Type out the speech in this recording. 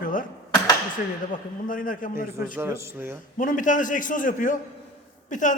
Yapıyorlar. Bu seviyede bakın. Bunlar inerken bunlar yukarı Egzozlar çıkıyor. açılıyor. Bunun bir tanesi egzoz yapıyor. Bir tane.